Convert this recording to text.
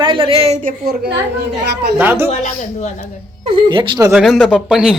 राहिलं रे ते पोरग. दादू, एक्स्ट्राचा गंध पप्पानी.